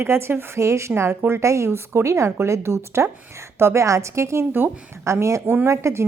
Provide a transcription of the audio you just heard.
কাছে fresh নারকোলটাই use করি, নারকোলের দুধটা। তবে আজকে কিন্তু আমি অন্য একটা জিনিস।